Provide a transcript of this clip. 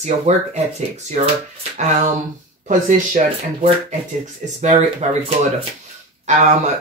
Your work ethics, your position and work ethics is very, very good.